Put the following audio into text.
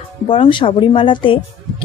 বরং শবরীমালাতে।